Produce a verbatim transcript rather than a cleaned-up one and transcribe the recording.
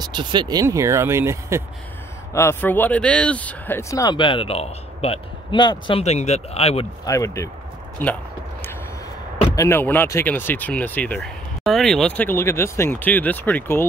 To fit in here, I mean, uh, for what it is, it's not bad at all, but not something that I would I would do. No. And no, we're not taking the seats from this either. Alrighty, let's take a look at this thing too. This is pretty cool.